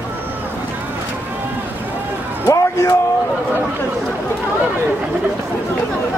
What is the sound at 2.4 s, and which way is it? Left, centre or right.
Music, left.